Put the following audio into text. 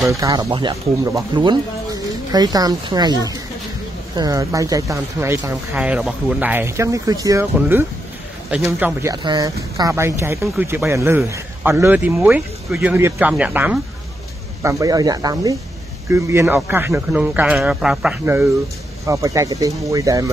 រូវការរបស់អ្នកភូមិរបស់ខ្លួនហើយតាមថ្ងៃបែងចែកតាមថ្ងៃតាមខែរបស់ខ្លួនដែរ។អញ្ចឹងនេះគឺជាគន្លឹះដែលខ្ញុំចង់បញ្ជាក់ថាការបែងចែកហ្នឹងគឺជា3អន្លើ។អន្លើទី1គឺយើងរៀបចំអ្នកដាំដើម្បីឲ្យអ្នកដាំនេះគឺមានឱកាសនៅក្នុងការប្រើប្រាស់នៅបច្ចេកទេសមួយដែល